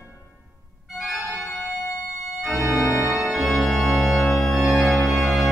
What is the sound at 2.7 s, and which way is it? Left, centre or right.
Organ, left.